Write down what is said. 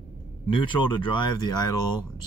Neutral to drive, the idle.